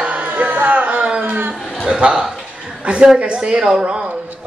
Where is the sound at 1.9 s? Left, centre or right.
Right.